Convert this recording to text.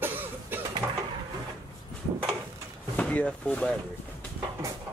Yeah, full battery.